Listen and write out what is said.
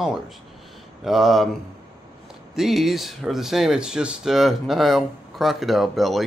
These are the same. It's just Nile crocodile belly.